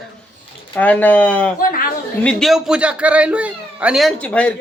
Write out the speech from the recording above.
आणि मी देवपूजा करायलोय आणि यांची बाहेर.